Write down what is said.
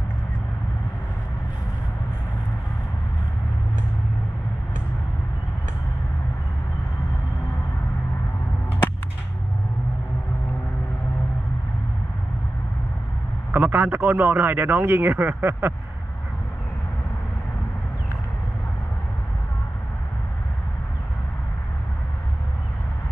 กรรมการตะโกนบอกหน่อยเดี๋ยวน้องยิง